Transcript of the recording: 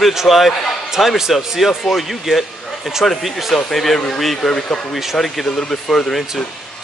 It a try, time yourself, see how far you get, and try to beat yourself maybe every week or every couple of weeks. Try to get a little bit further into